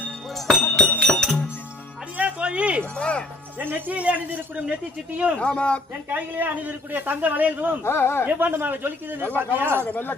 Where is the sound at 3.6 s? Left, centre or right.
Right.